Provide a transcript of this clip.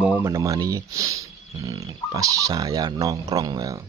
Menemani pas saya nongkrong ya.